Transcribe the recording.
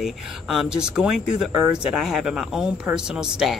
Just going through the herbs that I have in my own personal stash.